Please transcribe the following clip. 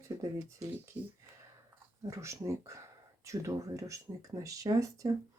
Дивіться, який рушник, чудовий рушник на щастя.